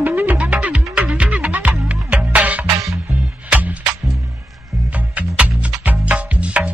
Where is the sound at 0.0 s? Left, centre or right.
Right.